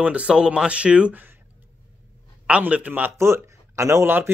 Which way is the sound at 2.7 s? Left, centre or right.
Right.